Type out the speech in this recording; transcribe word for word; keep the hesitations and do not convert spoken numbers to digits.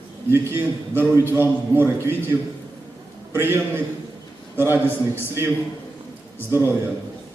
Які дарують вам море квітів, приємних та радісних слів, здоров'я.